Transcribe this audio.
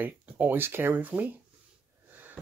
I always carry with me.